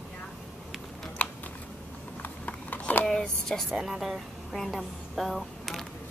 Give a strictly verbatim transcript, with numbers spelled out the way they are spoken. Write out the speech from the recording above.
Here's just another random bow.